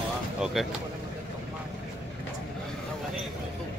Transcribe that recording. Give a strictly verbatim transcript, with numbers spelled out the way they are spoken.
Ok.